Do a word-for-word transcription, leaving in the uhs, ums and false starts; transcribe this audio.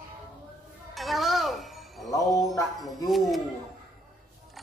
ហឡូ ដាក់មកយូរ។